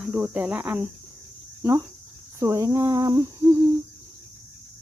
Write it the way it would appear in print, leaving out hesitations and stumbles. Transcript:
ดูแต่ละอัน เนาะสวยงาม